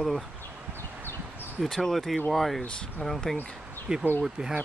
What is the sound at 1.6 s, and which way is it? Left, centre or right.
Speech, centre.